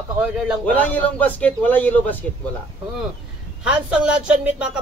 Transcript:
Maka-order lang ba? Walang yellow basket, wala yellow basket, wala. Hansang luncheon meat, mga.